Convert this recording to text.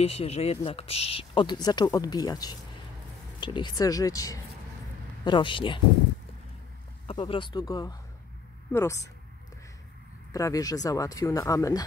Się, że jednak zaczął odbijać, czyli chce żyć, rośnie, a po prostu go mróz prawie że załatwił na amen.